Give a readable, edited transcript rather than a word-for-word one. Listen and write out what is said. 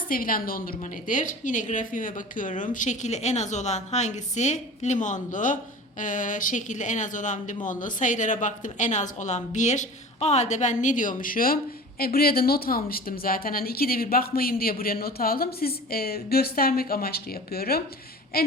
Sevilen dondurma nedir? Yine grafiğime bakıyorum. Şekili en az olan hangisi? Limonlu. Şekili en az olan limonlu. Sayılara baktım, en az olan 1. O halde ben ne diyormuşum? Buraya da not almıştım zaten. Hani ikide bir bakmayayım diye buraya not aldım. Siz göstermek amaçlı yapıyorum. En